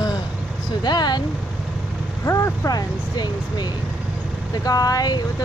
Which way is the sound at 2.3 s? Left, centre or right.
Left.